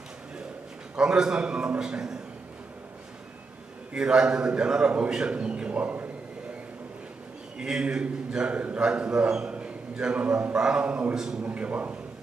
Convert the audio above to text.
ಕಾಂಗ್ರೆಸ್ನಲ್ಲಿ ನನ್ನ ಪ್ರಶ್ನೆ ಇದೆ, ಈ ರಾಜ್ಯದ ಜನರ ಭವಿಷ್ಯತ್ ಮುಖ್ಯವಾ, ಈ ರಾಜ್ಯದ ಜನರ ಪ್ರಾಣವನ್ನು ಉಳಿಸುವುದು ಮುಖ್ಯವಾ?